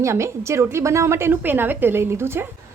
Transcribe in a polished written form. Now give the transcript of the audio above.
અહીંયા મેં જે રોટલી બનાવવા માટેનું પેન આવે તે લઈ લીધું છે.